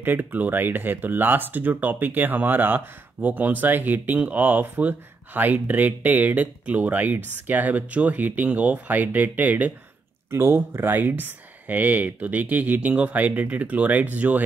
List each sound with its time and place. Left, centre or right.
0.0 s speech: right
10.3 s speech: right